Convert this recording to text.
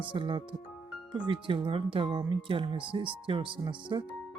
Hazırladık. Bu videoların devamı gelmesini istiyorsanız.